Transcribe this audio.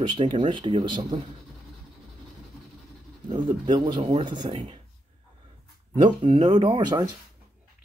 Stinking rich to give us something. No, the bill isn't worth a thing. Nope, no dollar signs.